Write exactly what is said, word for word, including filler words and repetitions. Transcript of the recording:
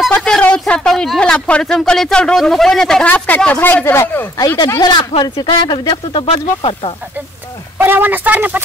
कते रौद छै तब ई ढेला फड़ै छै। हम कहलियै चल रौद में कोइ नहि तऽ घास काटि के भागि जेबै, आ ई तऽ ढेला फड़ै छै, केना करबै? देखतौ तऽ बजबो करतौ। ओना ओना सर ने।